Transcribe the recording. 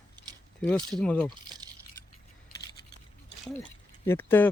ते व्यवस्थित मोजा फक्त. एक तर.